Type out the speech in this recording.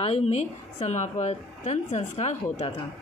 आयु में समापतन संस्कार होता था।